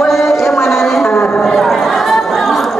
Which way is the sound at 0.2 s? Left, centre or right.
Left.